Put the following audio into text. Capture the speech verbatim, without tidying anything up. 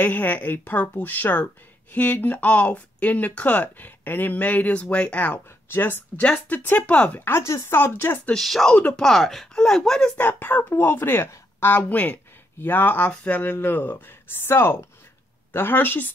They had a purple shirt hidden off in the cut, and it made its way out. Just, just the tip of it. I just saw just the shoulder part. I'm like, what is that purple over there? I went. Y'all, I fell in love. So, the Hershey